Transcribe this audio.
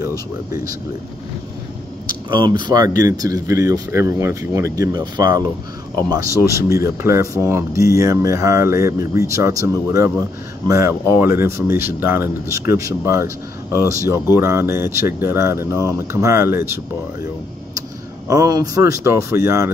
Elsewhere, basically. Before I get into this video, for everyone, if you want to give me a follow on my social media platform, DM me, holler at me, reach out to me, whatever. I'm gonna have all that information down in the description box. So y'all go down there and check that out and come holler at your boy, yo. First off, for Giannis.